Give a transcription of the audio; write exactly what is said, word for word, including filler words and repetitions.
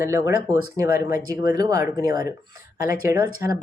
కూడా పోసుకునేవారు, మజ్జిగ బదులు వాడుకునేవారు. అలా చేయడం వల్ల చాలా.